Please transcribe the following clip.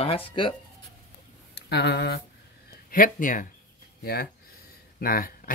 Bahas ke headnya ya. Nah,